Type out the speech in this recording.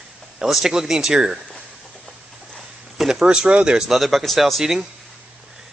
Now let's take a look at the interior. In the first row, there's leather bucket style seating.